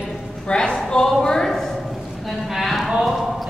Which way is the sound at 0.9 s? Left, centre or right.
Centre.